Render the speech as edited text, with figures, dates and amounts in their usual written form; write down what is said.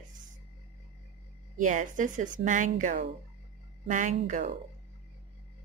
Yes, this is mango. Mango.